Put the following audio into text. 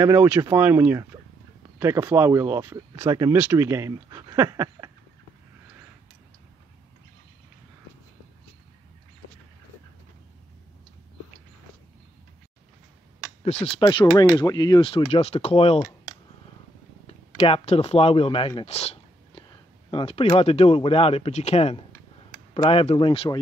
Never know what you find when you take a flywheel off. It's like a mystery game. This is special ring is what you use to adjust the coil gap to the flywheel magnets. It's pretty hard to do it without it, but you can. But I have the ring, so I